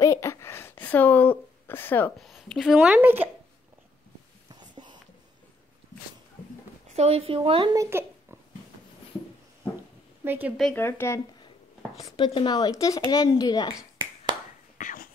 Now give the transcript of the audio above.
So if you want to make it bigger, then split them out like this and then do that.